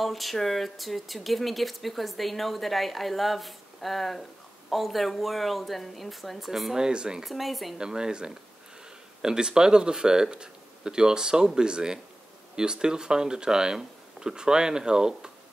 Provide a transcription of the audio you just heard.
Culture, to give me gifts because they know that I love all their world and influences. Amazing. So it's amazing. Amazing. And despite of the fact that you are so busy, you still find the time to try and help.